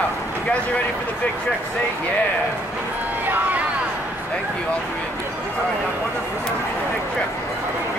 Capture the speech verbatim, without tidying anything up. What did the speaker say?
You guys are ready for the big trick? Say yeah. Yeah. Thank you, all three of you. All right, now one of you do the big trick.